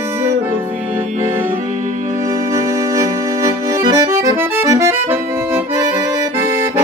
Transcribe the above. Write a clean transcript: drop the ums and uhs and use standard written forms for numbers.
Zăbovit.